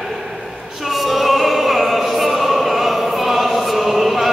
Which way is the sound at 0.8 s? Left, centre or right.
Centre.